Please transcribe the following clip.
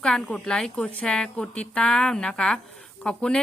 การกดไลค์กดแชร์กดติดตามนะคะ ขอบคุณใน